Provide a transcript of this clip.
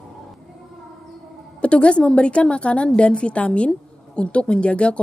Petugas memberikan makanan dan vitamin untuk menjaga